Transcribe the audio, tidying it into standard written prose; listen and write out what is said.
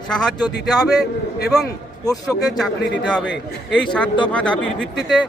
সাহায্য দিতে হবে এবং পোষ্যকে চাকরি দিতে হবে। এই 7 দফা দাবির ভিত্তিতে।